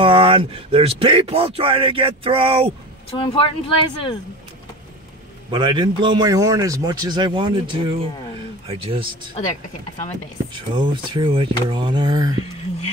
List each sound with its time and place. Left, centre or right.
0.0 s speech: centre
3.2 s speech: centre
5.5 s a man's voice: centre
10.5 s a man's voice: centre